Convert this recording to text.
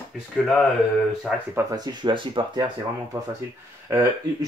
Puisque là, c'est vrai que c'est pas facile, je suis assis par terre, c'est vraiment pas facile.